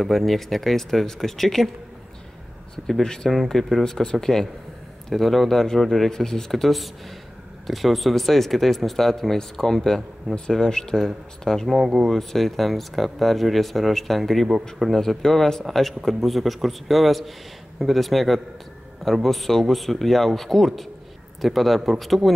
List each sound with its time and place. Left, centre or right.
0.0 s speech: centre
3.0 s speech: centre
11.6 s speech: centre